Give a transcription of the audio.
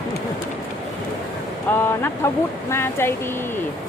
ณัฐวุฒิมาใจดี